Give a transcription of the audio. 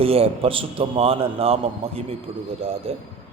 பரிசுத்தமான நாமம் மகிமைப்படுவதாக.